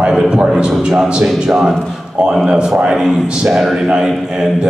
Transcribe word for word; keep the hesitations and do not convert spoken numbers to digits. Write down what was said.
Private parties with John Saint John on uh, Friday, Saturday night, and.